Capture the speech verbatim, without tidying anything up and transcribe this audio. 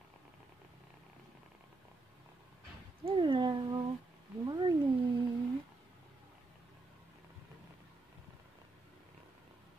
Hello. Good morning.